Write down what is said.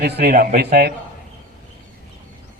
Shri Rambhai Saheb.